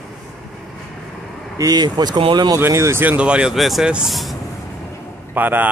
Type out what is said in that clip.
Y pues como lo hemos venido diciendo varias veces, para